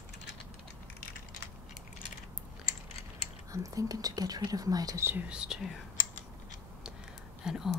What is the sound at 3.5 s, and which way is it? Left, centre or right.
Speech, right.